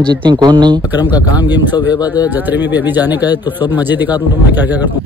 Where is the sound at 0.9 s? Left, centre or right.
Centre.